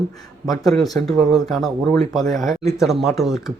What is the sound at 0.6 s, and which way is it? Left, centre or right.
A man's voice, centre.